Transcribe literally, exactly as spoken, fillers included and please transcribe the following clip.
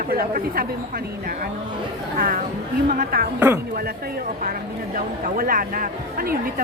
Kasi sabi mo kanina, ano, um, yung mga taong naniniwala sa'yo o parang dinadown ka, wala na. Ano yung?